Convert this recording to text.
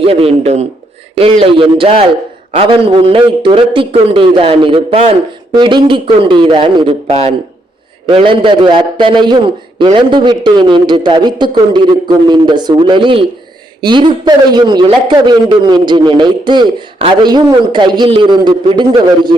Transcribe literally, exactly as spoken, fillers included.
வேண்டும். இல்லை என்றால் அவன் உன்னை துரத்திக் கொண்டேதான் இருப்பான், பிடுங்கிக் கொண்டேதான் இருப்பான். இழந்தது அத்தனையும் இழந்துவிட்டேன் என்று தவித்துக் கொண்டிருக்கும் இந்த சூழலில் இருப்பதையும் இழக்க வேண்டும் என்று நினைத்து அதையும் உன் கையில் இருந்து பிடுங்க வருகிறான்.